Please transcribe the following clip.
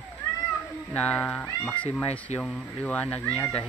Na maximize yung liwanag niya dahil.